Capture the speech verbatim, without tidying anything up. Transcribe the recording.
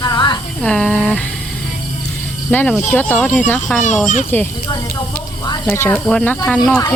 À đây là một chỗ to thì nó khá lò hết chị là sợ uốn nó khá no.